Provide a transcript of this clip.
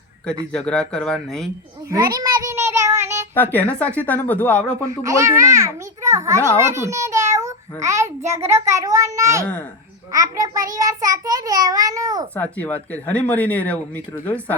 કદી ઝઘડા કરવા નહીં. હરી મરીને રહેવું અને તા કેને સાક્ષી, તને બધું આવડે પણ તું બોલતી નહીં. હા મિત્રો, હરી ના, આવડતું મરીને રહેવું અને ઝઘડો કરવો નહીં. આપણે પરિવાર સાથે રહેવાનું. સાચી વાત કરી, હરી મરીને રહેવું મિત્રો, જોઈ.